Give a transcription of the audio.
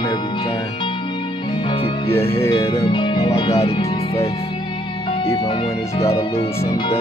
Mary Jane. Keep your head up, no, I gotta keep faith. Even winners gotta lose someday.